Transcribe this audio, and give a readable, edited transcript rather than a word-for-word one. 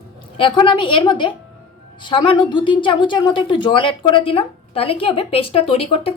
এখন আমি এর মধ্যে সামান্য 2-3 চামচের মতো একটু জল অ্যাড করে দিলাম। তাহলে কী হবে, পেস্টটা তৈরি করতে।